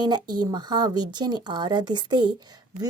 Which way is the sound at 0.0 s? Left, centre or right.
Centre.